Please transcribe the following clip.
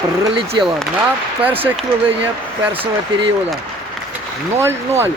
Пролетела на першій хвилині першого періоду. 0-0.